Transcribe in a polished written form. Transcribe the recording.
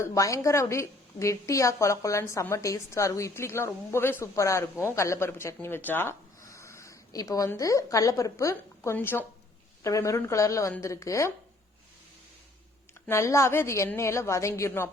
பயங்கர அப்படி கெட்டியாக கொல கொலன்னு செம்ம டேஸ்ட்டாக இருக்கும். இட்லிக்கெலாம் ரொம்பவே சூப்பராக இருக்கும் கடலைப்பருப்பு சட்னி வச்சா. இப்போ வந்து கடலைப்பருப்பு கொஞ்சம் மெரூன் கலரில் வந்திருக்கு. நல்லாவே அது எண்ணெயில் வதங்கிடணும்.